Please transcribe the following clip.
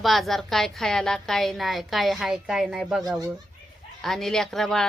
बाजार काय खायला काय नाही, काय हाय काय नाही बघावं आणि लेकरा बाळा.